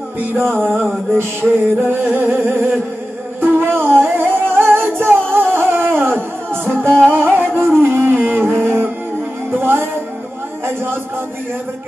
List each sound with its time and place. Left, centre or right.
0.6 s music: right
6.7 s music: centre
7.1 s music: right
7.8 s a sound: right
8.5 s music: centre
9.5 s music: right